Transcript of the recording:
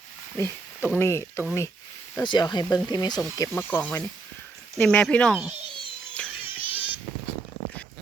นี่ ตรงนี้ ตรงนี้ เราสิเอาให้เบิ่งที่แม่สมเก็บมากองไว้นี่ นี่แม่พี่น้อง